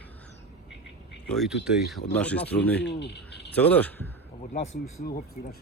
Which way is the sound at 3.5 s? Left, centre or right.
Centre.